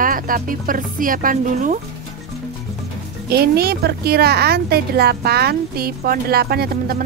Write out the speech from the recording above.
Tapi persiapan dulu. Ini perkiraan T8, Tipon 8 ya teman-teman.